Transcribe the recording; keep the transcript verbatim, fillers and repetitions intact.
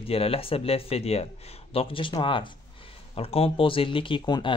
ديالها، على حساب l'effet ديالها. Donc انت شنو عارف؟ ال composé اللي كيكون.